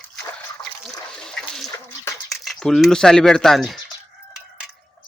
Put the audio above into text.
Full చలి పెడుతుంది.